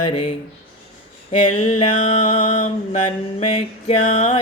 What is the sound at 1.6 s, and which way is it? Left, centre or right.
Music, left.